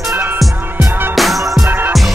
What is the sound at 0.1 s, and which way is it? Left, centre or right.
Music, right.